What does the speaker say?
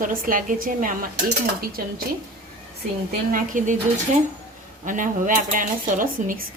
સરસ લાગે છે. મેં આમાં એક મોટી ચમચી સિંગતેલ નાખી દીધું છે અને હવે આપણે આને સરસ મિક્સ.